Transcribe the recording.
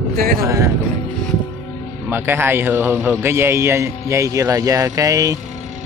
Thế thôi. Mà cái hai thường thường cái dây kia là cái.